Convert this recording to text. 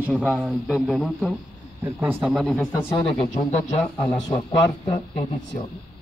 Ci fa il benvenuto per questa manifestazione che è giunta già alla sua quarta edizione.